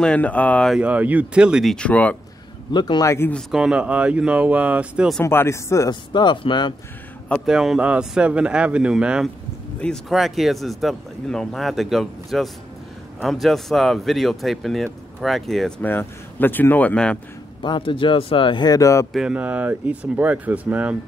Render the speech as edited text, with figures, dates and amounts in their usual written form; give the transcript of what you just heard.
A utility truck, looking like he was gonna, steal somebody's stuff, man. Up there on 7th Avenue, man. These crackheads is, you know, I had to go just, I'm just videotaping it, crackheads, man. Let you know it, man. About to just head up and eat some breakfast, man.